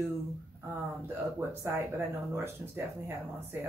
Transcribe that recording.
The UGG website, but I know Nordstrom's definitely had them on sale.